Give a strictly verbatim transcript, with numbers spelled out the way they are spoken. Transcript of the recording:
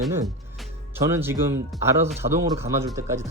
저는 지금 알아서 자동으로 감아줄 때까지.